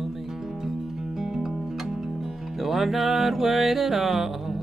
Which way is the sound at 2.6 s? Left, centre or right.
Centre.